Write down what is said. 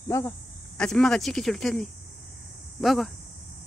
먹어. 아줌마가 지켜줄 테니. 먹어.